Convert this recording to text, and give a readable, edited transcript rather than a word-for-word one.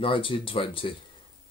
1920.